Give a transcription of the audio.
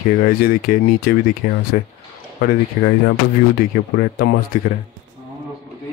देखिए गाइस, ये देखिए नीचे भी देखिए यहाँ से, और ये देखिए गाइस यहाँ पे व्यू देखिए पूरा इतना मस्त दिख रहा है।